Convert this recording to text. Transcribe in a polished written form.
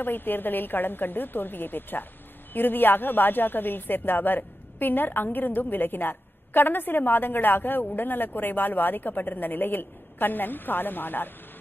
தேர்தலில் களம் கண்டு தோல்வியை பெற்றார். இறுதியாக பாஜகவில் சேர்ந்த அவர் பின்னர் அங்கிருந்தும் விலகினார். கடந்த சில மாதங்களாக உடல்நலக்குறைவால் பாதிக்கப்பட்டிருந்த நிலையில் கண்ணன் காலமானார்.